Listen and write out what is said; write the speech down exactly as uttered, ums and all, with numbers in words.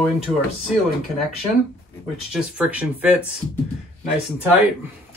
Into our sealing connection, which just friction fits nice and tight.